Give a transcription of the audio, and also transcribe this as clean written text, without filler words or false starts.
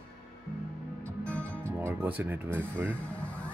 Mal weiß ich nicht, wie viel.